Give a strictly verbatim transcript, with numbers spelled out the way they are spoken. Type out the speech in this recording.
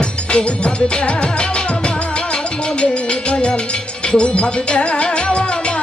স্বভাব দাও আমার মনে দয়াল, স্বভাব দাও।